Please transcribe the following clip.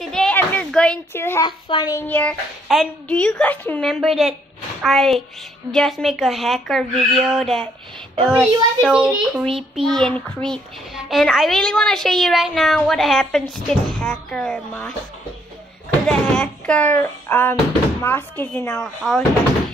Today I'm just going to have fun in here. And do you guys remember that I just make a hacker video that it was so creepy and creep? And I really want to show you right now what happens to the hacker mask. Because the hacker mask is in our house, but